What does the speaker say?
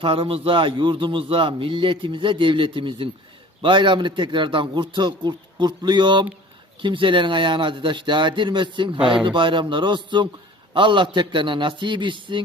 Vatanımıza, yurdumuza, milletimize, devletimizin bayramını tekrardan kutluyorum. Kimselerin ayağına acı taş değdirmesin. Hayırlı bayramlar olsun. Allah tekrarına nasip etsin.